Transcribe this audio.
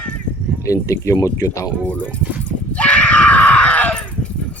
Lintik yumutyut ang ulo.